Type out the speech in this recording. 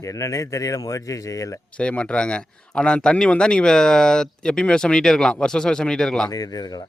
என்னன்னே தெரியல, முயற்சி செய்யலை. செய்ய மாட்டுறாங்க. ஆனால் தண்ணி வந்தால் நீங்கள் எப்பயுமே விவசாயம் பண்ணிகிட்டே இருக்கலாம், வருஷம் வருஷம் விவசாயம் பண்ணிகிட்டே இருக்கலாம். பண்ணிக்கிட்டே இருக்கலாம்.